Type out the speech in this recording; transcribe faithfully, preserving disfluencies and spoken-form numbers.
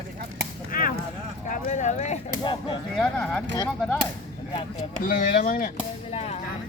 อ้าวกลับเลยเหรอเว้ย ลูกเสียนะหันดูมั่งก็ได้ เลยแล้วมั้งเนี่ย เลยเวลา